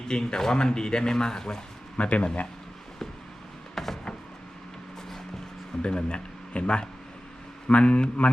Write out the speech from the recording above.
จริงแต่ว่ามันดีได้ไม่มากเว้ย มันเป็นแบบเนี้ย มันเป็นแบบเนี้ย เห็นปะ มัน